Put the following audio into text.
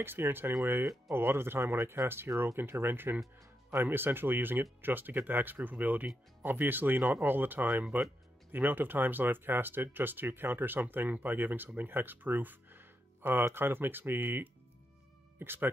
Experience anyway, a lot of the time when I cast Heroic Intervention, I'm essentially using it just to get the hexproof ability. Obviously not all the time, but the amount of times that I've cast it just to counter something by giving something hexproof kind of makes me expect